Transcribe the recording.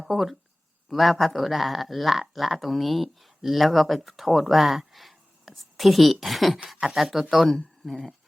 พูด ว่าพระโสดาละตรงนี้ แล้วก็ไปโทษว่า ทิฏฐิ อัตตาตัวตน